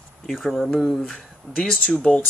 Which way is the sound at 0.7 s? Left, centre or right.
Centre.